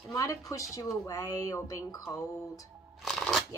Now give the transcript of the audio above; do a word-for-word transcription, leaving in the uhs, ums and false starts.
They might have pushed you away or been cold.